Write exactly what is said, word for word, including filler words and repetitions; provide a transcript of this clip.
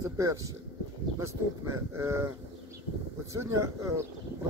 Це перше. Наступне. Е, от сьогодні е,